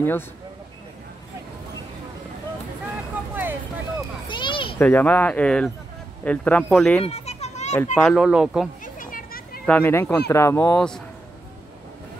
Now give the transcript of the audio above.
Niños. Se llama el trampolín, el palo loco. También encontramos